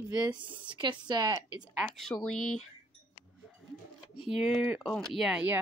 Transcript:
This cassette is actually here. Oh, yeah.